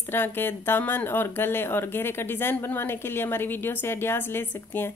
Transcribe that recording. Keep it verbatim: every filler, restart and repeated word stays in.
तरह के दामन और गले और घेरे का डिज़ाइन बनवाने के लिए हमारी वीडियो से आइडियाज़ ले सकती हैं।